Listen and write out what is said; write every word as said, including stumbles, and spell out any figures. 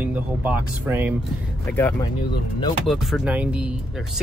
The whole box frame. I got my new little notebook for ninety or